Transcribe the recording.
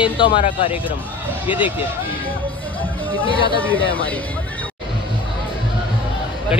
तो हमारा कार्यक्रम, ये देखिए कितनी ज़्यादा भीड़ है हमारी।